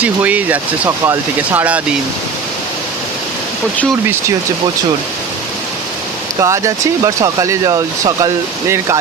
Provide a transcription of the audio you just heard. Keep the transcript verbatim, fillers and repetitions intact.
হয়েই যাচ্ছে সকাল থেকে সারা দিন, প্রচুর বৃষ্টি হচ্ছে, প্রচুর। কাজ আছে, এবার সকালে যাওয়া, সকালের কাজ।